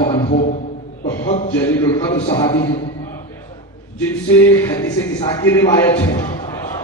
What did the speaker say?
अन्हु बहुत जलीलुल कद्र सहाबी हैं, जिनसे हदीस किसा की रिवायत है।